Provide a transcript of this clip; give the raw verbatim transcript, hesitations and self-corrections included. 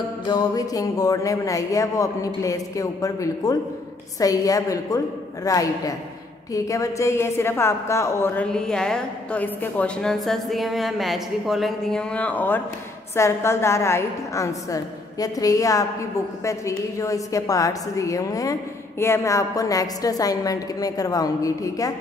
जो भी thing God ने बनाई है वो अपनी प्लेस के ऊपर बिल्कुल सही है, बिल्कुल राइट है। ठीक है बच्चे, ये सिर्फ आपका ओरली है, तो इसके क्वेश्चन आंसर्स दिए हुए हैं, match the following दिए हुए हैं और circle the right answer. ये थ्री आपकी बुक पे थ्री जो इसके पार्ट्स दिए हुए हैं, ये मैं आपको नेक्स्ट असाइनमेंट में करवाऊंगी, ठीक है।